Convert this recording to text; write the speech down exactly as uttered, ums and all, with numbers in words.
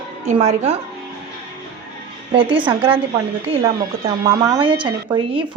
ఈ మాదిరిగా ప్రతి సంక్రాంతి పండుగకి ఇలా మొక్కుతాం. మా మామయ్య చనిపోయి.